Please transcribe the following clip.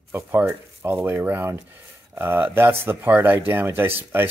apart all the way around. That's the part I damaged. I